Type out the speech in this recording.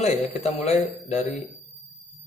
Kita mulai dari.